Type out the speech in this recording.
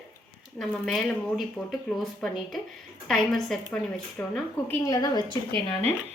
நம்ம மேலே மூடி போட்டு க்ளோஸ் பண்ணிவிட்டு டைமர் செட் பண்ணி வச்சிட்டோன்னா, குக்கிங்கில் தான் வச்சுருக்கேன் நான்.